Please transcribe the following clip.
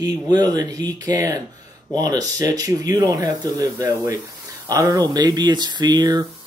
He will and He can want to set you. You don't have to live that way. I don't know, maybe it's fear.